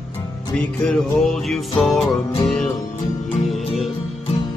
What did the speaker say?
We could hold you for a million years.